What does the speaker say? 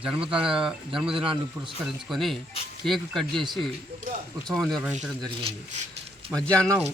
జన్మదినాన్ని పురస్కరించుకొని cake cut చేసి ఉత్సవం నిర్వహించడం జరిగింది. మధ్యాహ్నం.